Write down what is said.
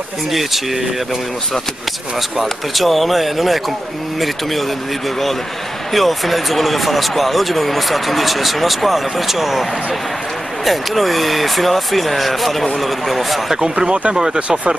In 10 abbiamo dimostrato di essere una squadra, perciò non è merito mio dei due gol. Io finalizzo quello che fa la squadra, oggi abbiamo dimostrato in 10 di essere una squadra, perciò niente, noi fino alla fine faremo quello che dobbiamo fare. Ecco, un primo tempo avete sofferto.